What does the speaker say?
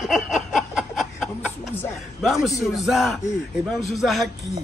Bamusuuza. Bamusuuza. Bamusuuza haki.